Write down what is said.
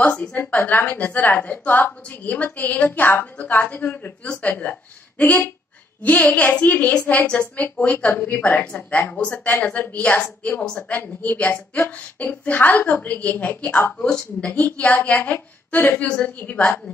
Season 15 में नजर आ जाए तो आप मुझे ये मत कहिएगा कि आपने तो कहा था कि उन्होंने रिफ्यूज कर दिया। देखिए, ये एक ऐसी रेस है जिसमें कोई कभी भी पलट सकता है, हो सकता है नजर भी आ सकती है, हो सकता है नहीं भी आ सकती हो, लेकिन फिलहाल खबर ये है कि अप्रोच नहीं किया गया है तो रिफ्यूजल की भी बात नहीं।